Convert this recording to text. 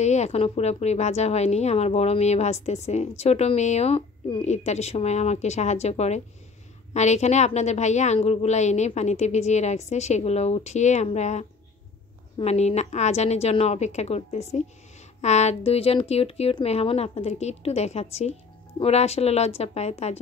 এখনও পুরোপুরি ভাজা হয়নি, আমার বড় মেয়ে ভাজতেছে, ছোট মেয়েও ইফতারের সময় আমাকে সাহায্য করে। আর এখানে আপনাদের ভাইয়া আঙ্গুরগুলো এনে পানিতে ভিজিয়ে রাখছে, সেগুলো উঠিয়ে আমরা মানে আজানের জন্য অপেক্ষা করতেছি। আর দুইজন কিউট কিউট মেহমান আপনাদেরকে একটু দেখাচ্ছি, ওরা আসলে লজ্জা পায় তার।